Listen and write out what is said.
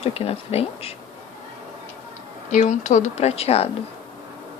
Aqui na frente. E um todo prateado.